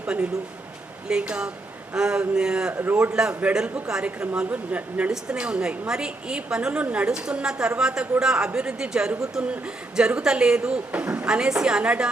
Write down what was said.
పనులు లేక రోడ్ల వెడల్పు కార్యక్రమాలు నడుస్తూనే ఉన్నాయి. మరి ఈ పనులు నడుస్తున్న తర్వాత కూడా అభివృద్ధి జరుగుతలేదు అనేసి.